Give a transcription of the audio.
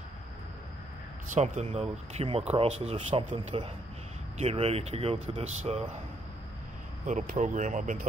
Something, a few more crosses or something to get ready to go to this little program I've been